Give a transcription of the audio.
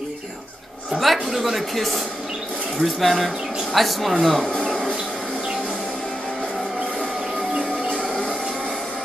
Is Black Widow gonna kiss Bruce Banner? I just wanna know.